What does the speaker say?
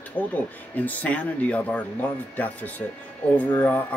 Total insanity of our love deficit over